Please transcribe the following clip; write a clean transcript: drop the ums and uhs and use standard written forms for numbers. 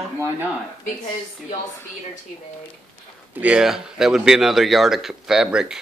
Why not? Because y'all's feet are too big. Yeah, that would be another yard of fabric.